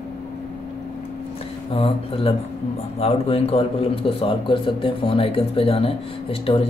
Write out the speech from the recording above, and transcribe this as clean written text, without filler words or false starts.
मतलब outgoing call problems को solve कर सकते हैं। फ़ोन आइकन्स पे जाना है, स्टोरेज।